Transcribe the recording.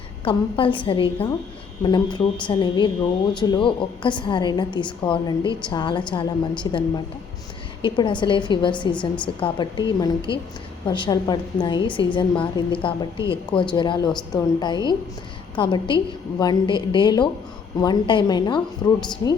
కంపల్సరీగా మనం ఫ్రూట్స్ అనేవి రోజులో ఒక్కసారైనా తీసుకోవాలండి, చాలా చాలా మంచిదన్నమాట. ఇప్పుడు అసలే ఫీవర్ సీజన్స్ కాబట్టి మనకి వర్షాలు పడుతున్నాయి, సీజన్ మారింది కాబట్టి ఎక్కువ జ్వరాలు వస్తూ ఉంటాయి. కాబట్టి వన్ డేలో వన్ టైం అయినా ఫ్రూట్స్ని.